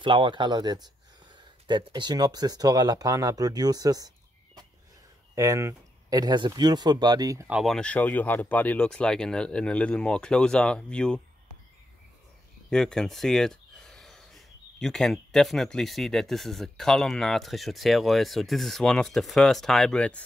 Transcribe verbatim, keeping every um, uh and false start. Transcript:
Flower color that that Echinopsis Toralapana produces, and it has a beautiful body. I want to show you how the body looks like in a, in a little more closer view. You can see it. You can definitely see that this is a columnar Trichocereus. So this is one of the first hybrids.